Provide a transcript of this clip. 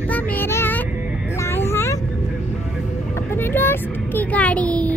मेरे लाए हैं अपने दोस्त की गाड़ी।